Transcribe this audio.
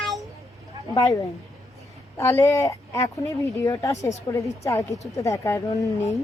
Bye bye. তাহলে এখনই ভিডিওটা শেষ করে দিচ্ছি, আর কিছু তো দেখার নেই।